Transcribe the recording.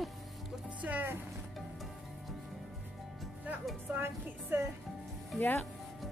But that looks like it's Yeah.